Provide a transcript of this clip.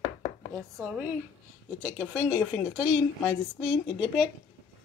Yes, sorry. You take your finger clean. Mine is clean. You dip it.